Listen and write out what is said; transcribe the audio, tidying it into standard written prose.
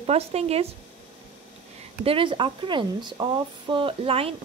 First thing is, there is occurrence of line.